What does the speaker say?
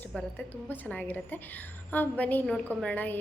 ಬರುತ್ತೆ, ತುಂಬ ಚೆನ್ನಾಗಿರುತ್ತೆ. ಬನ್ನಿ ನೋಡ್ಕೊಂಬರೋಣ.